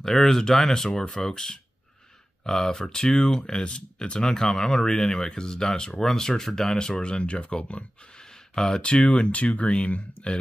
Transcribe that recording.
There is a dinosaur, folks. For 2, and it's an uncommon. I'm going to read it anyway because it's a dinosaur. We're on the search for dinosaurs and Jeff Goldblum. 2 and 2 green. It